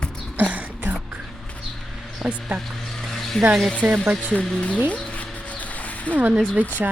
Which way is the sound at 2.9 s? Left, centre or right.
Centre.